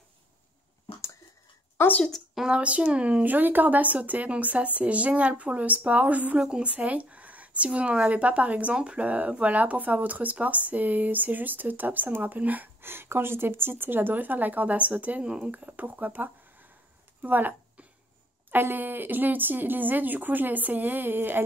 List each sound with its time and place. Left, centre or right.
2.4 s speech: right
6.3 s speech: centre; by 12.6 s right
12.8 s speech: right
15.5 s speech: right